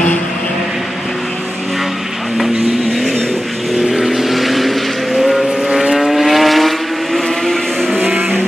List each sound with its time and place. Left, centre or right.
3.9 s vehicle: centre
5.7 s vehicle: centre
5.9 s vehicle: centre
7.4 s vehicle: centre
8.0 s vehicle: right